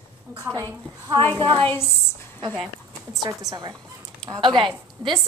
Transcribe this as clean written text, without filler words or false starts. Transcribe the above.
I'm coming. Hi, guys. Okay, let's start this over. Okay, this